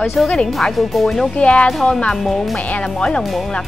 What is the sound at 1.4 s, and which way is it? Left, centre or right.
Speech, left.